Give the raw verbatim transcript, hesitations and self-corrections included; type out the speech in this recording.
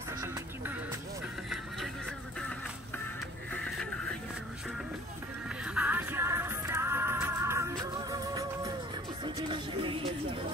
Кіно, мовчання золото, кохання золото, а я розтану у світі наших мрій.